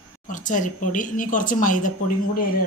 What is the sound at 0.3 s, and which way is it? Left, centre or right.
Speech, left.